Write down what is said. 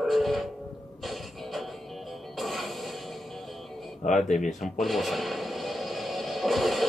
Ah, desviación polvosa.